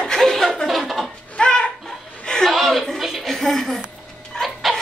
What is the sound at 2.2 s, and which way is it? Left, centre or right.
Chuckle, centre.